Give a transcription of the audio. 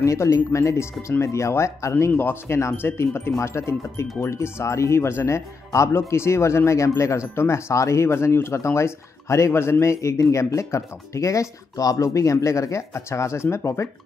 नहीं तो लिंक मैंने डिस्क्रिप्शन में दिया हुआ है। अर्निंग बॉक्स के नाम से तीन पत्ती मास्टर, तीन पत्ती गोल्ड की सारी ही वर्जन है। आप लोग किसी भी वर्जन में गेम प्ले कर सकते हो। मैं सारे ही वर्जन यूज करता हूँ गाइस, हर एक वर्जन में एक दिन गेम प्ले करता हूँ, ठीक है गाइस। तो आप लोग भी गेम प्ले करके अच्छा खासा इसमें प्रॉफिट।